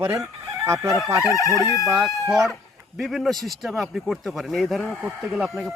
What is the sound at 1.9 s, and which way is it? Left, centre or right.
Speech, centre.